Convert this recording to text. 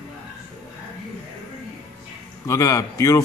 Look at that beautiful.